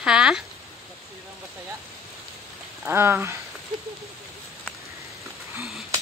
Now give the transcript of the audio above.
Ha? Sirang Basaya. Ah.